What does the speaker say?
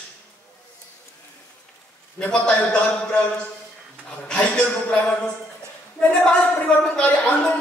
बेपत्ता योद्धाहरूको कुरा गर्नुहोस्, घाइतेहरूको कुरा गर्नुहोस्, या नेपाली परिवर्तनकारी आन्दोलन।